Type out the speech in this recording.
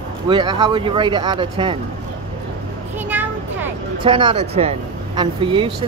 How would you rate it out of 10? 10 out of 10. 10 out of 10. And for you,